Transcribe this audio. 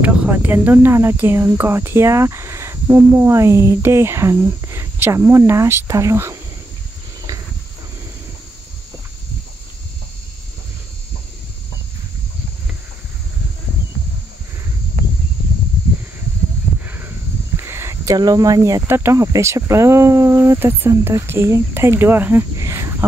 Cho khỏi tiền đô na nó chỉ có thia mua mua để hàng chả mua ná ta luôn. Cho lô mà nhà ta trong học bé sắp lỡ ta xong ta chỉ thay đùa.